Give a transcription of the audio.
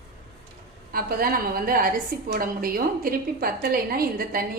அப்போ தான் நம்ம வந்து அரிசி போட முடியும். திருப்பி பத்தலைன்னா இந்த தண்ணி.